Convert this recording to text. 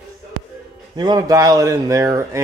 You want to dial it in there.